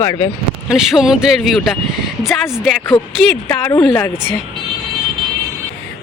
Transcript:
পারবে, মানে সমুদ্রের ভিউটা জাস্ট দেখো কি দারুণ লাগছে।